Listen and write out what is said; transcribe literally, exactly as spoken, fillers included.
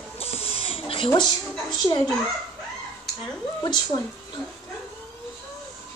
Okay, what, sh- what should I do? I don't know. Which one? No.